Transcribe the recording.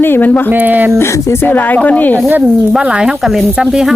นี่แมันบ่ แม่น สิซื้อหลายกว่านี้ เงินบ่หลายเฮาก็เล่นซ้ำที่เฮา